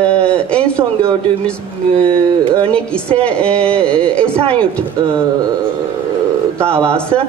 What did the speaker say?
En son gördüğümüz örnek ise Esenyurt davası.